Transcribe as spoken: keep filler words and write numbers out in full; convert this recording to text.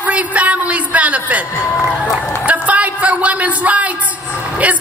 Every family's benefit. The fight for women's rights is